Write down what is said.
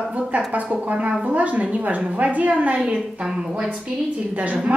Вот так, поскольку она влажная, неважно, в воде она или там в white spirit, или даже в